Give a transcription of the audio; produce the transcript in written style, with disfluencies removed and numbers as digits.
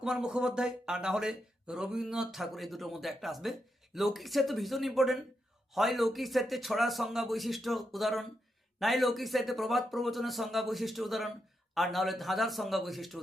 কুমার মুখোপাধ্যায়, আর না হলে রবীন্দ্রনাথ ঠাকুর, এই দুটোর মধ্যে একটা আসবে। লৌকিক সাহিত্য ভীষণ ইম্পর্টেন্ট। হয় লৌকিক সাহিত্যে ছড়ার সংজ্ঞা বৈশিষ্ট্য উদাহরণ, নাই লৌকিক সাহিত্যে প্রবাদ প্রবচনের সংজ্ঞা বৈশিষ্ট্য উদাহরণ, আর না হলে ধাঁধার সংজ্ঞা বৈশিষ্ট্য।